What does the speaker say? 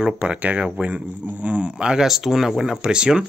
Para que hagas tú una buena presión.